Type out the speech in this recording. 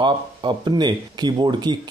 आप अपने कीबोर्ड की।